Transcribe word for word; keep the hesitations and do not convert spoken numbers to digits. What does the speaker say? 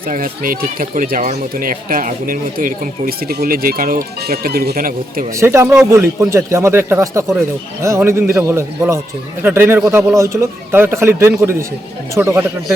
রাস্তাঘাট নেই ঠিকঠাক করে যাওয়ার মতো নেই, একটা আগুনের মতো এরকম পরিস্থিতি পড়লে যে কারো তো একটা দুর্ঘটনা ঘটতে পারে। সেটা আমরাও বলি পঞ্চায়েতকে, আমাদের একটা রাস্তা করে দাও। হ্যাঁ, অনেকদিন ধরে বলে বলা হচ্ছে। একটা ড্রেনের কথা বলা হয়েছিল, তাও একটা খালি ড্রেন করে দিয়েছে, ছোটোখাটো একটা।